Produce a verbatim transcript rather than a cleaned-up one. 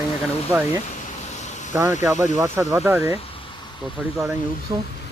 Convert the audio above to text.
અહીંયા કને ઊભા અહીંયા, કારણ કે આ બાજુ વરસાદ વધારે, તો થોડીક વાર અહીંયા ઊભશું.